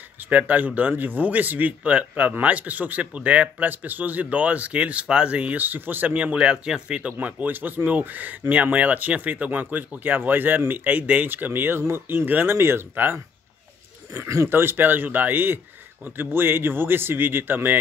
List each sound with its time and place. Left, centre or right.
0.3 s speech: right
7.2 s a man's voice: right
14.1 s speech: right
14.5 s a man's voice: right